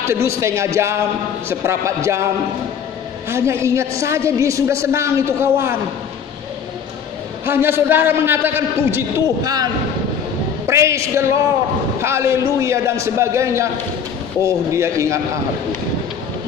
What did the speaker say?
Teduh setengah jam, seperempat jam. Hanya ingat saja dia sudah senang itu kawan. Hanya saudara mengatakan puji Tuhan, praise the Lord, haleluya dan sebagainya. Oh, dia ingat aku.